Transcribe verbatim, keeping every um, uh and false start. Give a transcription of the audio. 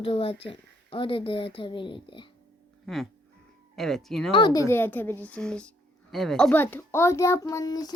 Duvarın orada da yatabilirdi. Hı. Evet, yine oldu. Orada da yatabilirsiniz. Evet. O bak orada yapmanız.